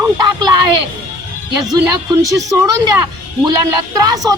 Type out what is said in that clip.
टाकला आहे. या जुन्या खुनशी सोडून द्या. मुलांना त्रास होत.